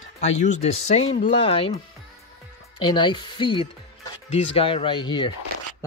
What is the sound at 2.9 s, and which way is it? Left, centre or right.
Speech, centre.